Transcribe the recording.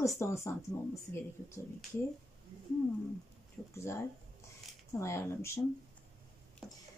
Burası da 10 santim olması gerekiyor tabii ki. Çok güzel. Tam ayarlamışım.